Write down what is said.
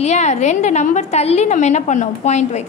இல்லையா? ரெண்டு நம்பர் தள்ளி நம்ம என்ன பண்ணோம்? பாயிண்ட் வைக்கணும்.